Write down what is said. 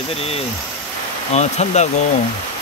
애들이 찬다고.